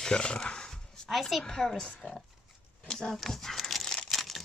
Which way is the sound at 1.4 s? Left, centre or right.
Centre.